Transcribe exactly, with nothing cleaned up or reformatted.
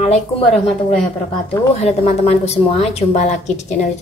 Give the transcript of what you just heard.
Assalamualaikum warahmatullahi wabarakatuh. Halo teman-temanku semua, jumpa lagi di channel.